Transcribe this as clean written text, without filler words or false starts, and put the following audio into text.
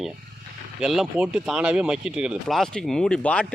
இதெல்லாம் போட்டு தானாகவே மக்கிட்டு இருக்கிறது. பிளாஸ்டிக் மூடி பாட்டில்.